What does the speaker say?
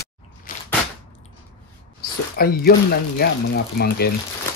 So ayun na nga mga pamangkin.